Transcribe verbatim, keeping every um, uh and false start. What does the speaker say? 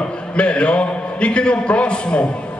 Melhor e que no próximo